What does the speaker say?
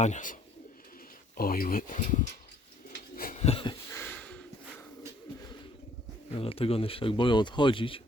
Są. Oj, ły. No dlatego one się tak boją odchodzić.